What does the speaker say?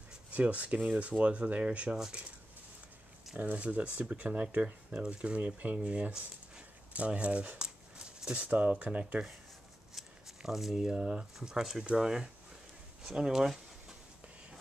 See how skinny this was for the AirShock? And this is that stupid connector that was giving me a pain in the ass. Now I have this style connector on the compressor dryer. So anyway,